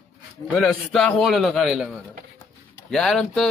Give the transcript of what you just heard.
Mana sut ahvolini qaranglar mana. Yarimta.